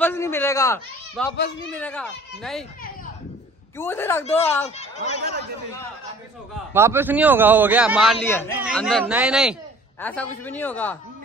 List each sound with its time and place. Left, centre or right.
0.0 s a man's voice: centre
3.7 s a man's voice: centre
4.6 s speech: centre
6.7 s a man's voice: centre